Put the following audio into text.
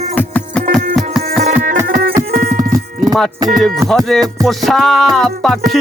মাটির ঘরে পোষা পাখি।